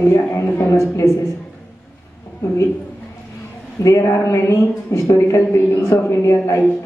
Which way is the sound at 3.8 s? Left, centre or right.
Left.